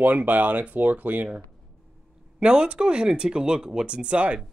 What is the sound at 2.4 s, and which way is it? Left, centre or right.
Speech, centre.